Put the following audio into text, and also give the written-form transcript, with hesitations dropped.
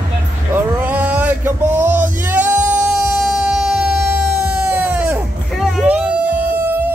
All right, come on, yeah!